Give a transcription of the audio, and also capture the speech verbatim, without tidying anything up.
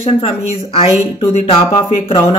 From his eye to the top of a crown.